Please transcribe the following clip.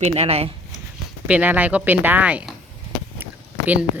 เป็นอะไร เป็นอะไรก็เป็นได้ เป็น